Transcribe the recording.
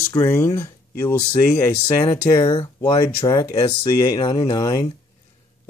Screen, you will see a Sanitaire Wide Track SC899.